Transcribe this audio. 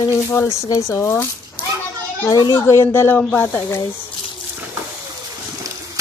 Swimming falls, guys, oh. Naliligo yung dalawang bata, guys.